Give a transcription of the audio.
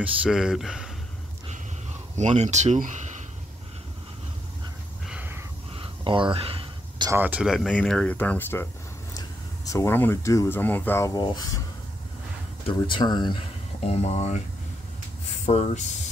It said 1 and 2 are tied to that main area thermostat. So what I'm gonna do is I'm gonna valve off the return on my first.